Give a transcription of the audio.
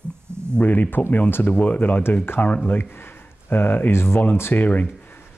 Really put me onto the work that I do currently is volunteering.